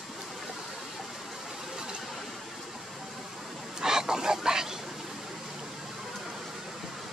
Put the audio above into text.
កុំលើកដៃ។